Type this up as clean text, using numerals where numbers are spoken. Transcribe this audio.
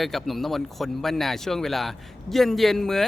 กับหนุ่มน้ำมนต์คนบ้านนาช่วงเวลาเย็นๆเหมือน